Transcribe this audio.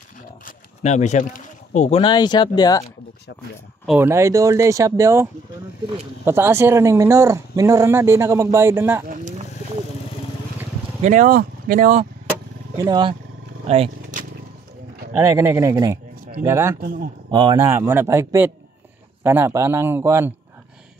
Na may shop. Oh, kung naay shop dia. Shop dia. Oh, naay dool day shop dia oh. Pataas ra ning minor. Minor na di na ka magbayad na. Gini oh, gini oh. Gini oh. Ay. Ano gini gini gini. Dia ka? Oh, na mo na pahigpit. Kana panang kuan.